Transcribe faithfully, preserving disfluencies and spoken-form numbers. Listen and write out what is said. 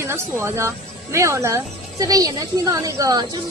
的锁着，没有人。这边也能听到那个就是。